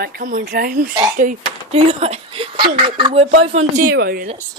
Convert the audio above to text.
Right, come on, James. Do we're both on zero. Let's.